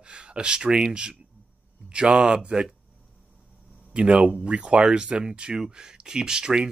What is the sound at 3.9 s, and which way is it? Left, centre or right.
Speech, right.